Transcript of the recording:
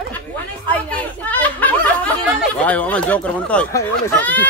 Ay, wa man joker man toy.